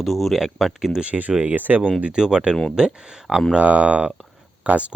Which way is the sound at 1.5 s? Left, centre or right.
Right.